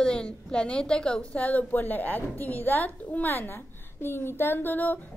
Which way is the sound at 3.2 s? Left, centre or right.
Left.